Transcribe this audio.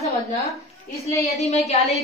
समझना, इसलिए यदि मैं क्या ले